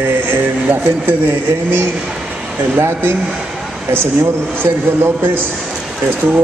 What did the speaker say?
La gente de EMI, el Latin, el señor Sergio López estuvo.